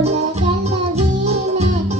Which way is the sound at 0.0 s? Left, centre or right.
Centre.